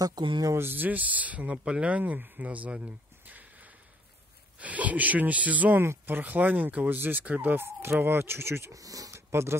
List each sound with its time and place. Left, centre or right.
0.6 s speech: right
5.8 s speech: right
7.5 s speech: right